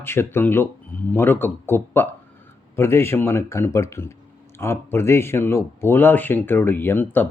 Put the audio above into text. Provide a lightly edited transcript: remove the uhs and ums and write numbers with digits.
క్షేత్రంలో మరొక గొప్ప ప్రదేశం మనకు కనపడుతుంది. ఆ ప్రదేశంలో భోళాశంకరుడు ఎంత